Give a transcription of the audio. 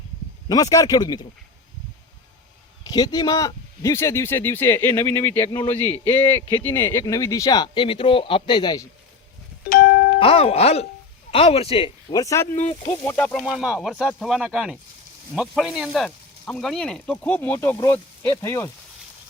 નમસ્કાર ખેડૂત મિત્રો, ખેતીમાં દિવસે દિવસે દિવસે એ નવી નવી ટેકનોલોજી એ ખેતીને એક નવી દિશા એ મિત્રો આપતા જાય છે. હાલ આ વર્ષે વરસાદનું ખૂબ મોટા પ્રમાણમાં વરસાદ થવાના કારણે મગફળીની અંદર આમ ગણીએ ને તો ખૂબ મોટો ગ્રોથ એ થયો છે.